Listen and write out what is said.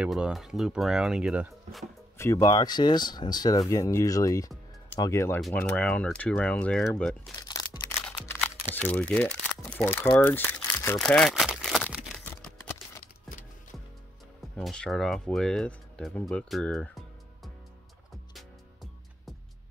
Able to loop around and get a few boxes instead of getting, usually I'll get like one round or two rounds there, but let's see what we get. 4 cards per pack. And we'll start off with Devin Booker.